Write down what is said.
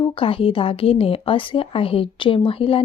काही दागिने असे आहेत जे महिलांनी.